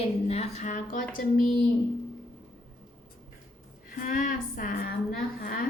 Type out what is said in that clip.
นะคะก็จะมี 53 นะคะ